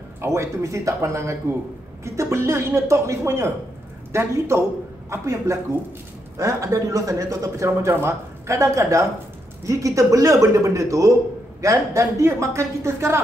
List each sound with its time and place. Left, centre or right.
0.2 s a man's voice: right